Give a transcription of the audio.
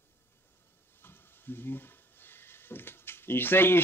Mm-hmm. You say you